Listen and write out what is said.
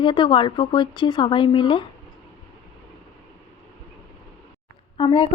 খেতে গল্প করছি সবাই মিলে। আমরা এখন।